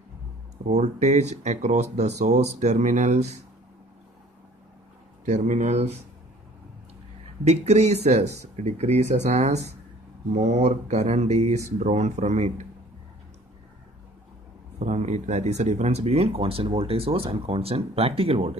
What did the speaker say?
Voltage across the source terminals decreases as more current is drawn from it. That is the difference between constant voltage source and constant practical voltage.